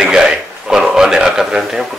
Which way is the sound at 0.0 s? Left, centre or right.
Centre.